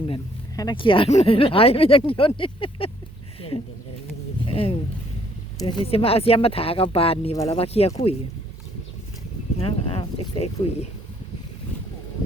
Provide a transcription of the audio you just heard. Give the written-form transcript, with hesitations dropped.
นั่นหานักเขียนหลายๆมันยังอยู่นี่ เออ เดี๋ยวสิมาเอาเสียมมาถากเอาปานนี่ว่าแล้วว่าเคลียร์คุย เอาเอาจักใส่คุย